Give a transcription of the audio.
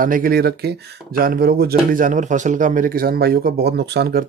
के लिए रखें जानवरों को। जंगली जानवर फसल का मेरे किसान भाइयों का बहुत नुकसान करते।